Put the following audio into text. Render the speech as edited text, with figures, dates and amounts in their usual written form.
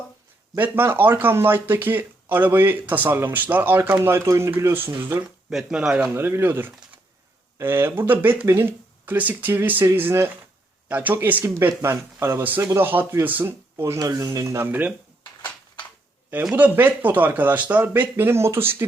Batman Arkham Knight'taki arabayı tasarlamışlar. Arkham Knight oyununu biliyorsunuzdur. Batman hayranları biliyordur. Burada Batman'in klasik TV serisine, yani çok eski bir Batman arabası. Bu da Hot Wheels'ın orijinal ürünlerinden biri. Bu da Batbot arkadaşlar. Batman'in motosiklet.